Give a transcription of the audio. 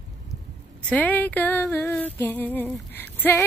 Take a look and take.